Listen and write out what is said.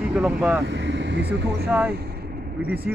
Ka long ba ngi sngewthuh shai, u ADC.